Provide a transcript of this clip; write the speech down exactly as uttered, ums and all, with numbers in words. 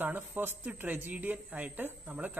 ആണ് ഫസ്റ്റ് ട്രജീഡിയൻ ആയിട്ട് നമ്മൾ.